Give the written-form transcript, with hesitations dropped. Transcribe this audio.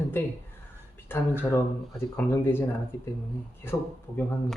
했는데 비타민처럼 아직 검증되진 않았기 때문에 계속 복용하는.